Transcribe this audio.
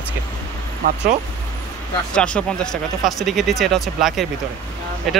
আজকে মাত্র 450 টাকা। তো ফার্স্টে দেখিয়ে দিচ্ছি, এটা হচ্ছে ব্ল্যাকের ভিতরে। এটা।